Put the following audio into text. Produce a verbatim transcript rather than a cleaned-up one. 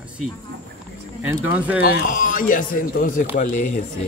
Sí. Entonces... Oh, ya sé entonces cuál es ese.